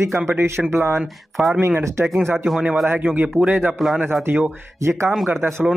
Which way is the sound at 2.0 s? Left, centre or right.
Centre.